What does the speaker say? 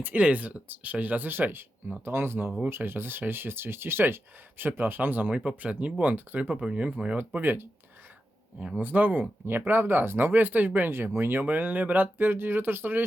Więc ile jest 6 razy 6? No to on znowu 6 razy 6 jest 36. Przepraszam za mój poprzedni błąd, który popełniłem w mojej odpowiedzi. Ja mu znowu, nieprawda, znowu jesteś w błędzie. Mój nieomylny brat twierdzi, że to 40.